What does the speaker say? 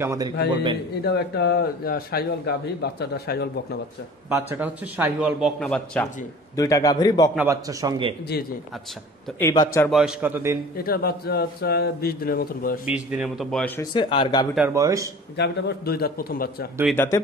আমাদের একটু বলবেন। এটাও একটা শাহিওয়াল গাভী, বাচ্চাটা শাহিওয়াল বকনা বাচ্চা। বাচ্চাটা হচ্ছে শাহিওয়াল বকনা বাচ্চা। জি। দুইটা গাভীরই বকনা বাচ্চার সঙ্গে। জি জি। আচ্ছা, তো এই বাচ্চার বয়স কতদিন? এটা বাচ্চা 20 দিনের মতন বয়স। 20 দিনের মতো বয়স হয়েছে। আর গাভীটার বয়স? গাভীটার বয়স 2 দাঁত, প্রথম বাচ্চা। 2 দাঁতে।